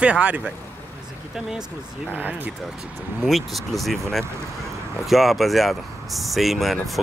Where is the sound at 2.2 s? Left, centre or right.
Right.